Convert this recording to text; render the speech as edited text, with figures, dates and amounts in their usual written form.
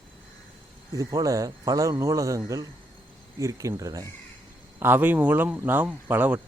இதுபோல் பல நூலகங்கள் இருக்கின்றன. அவை மூலம் நாம்.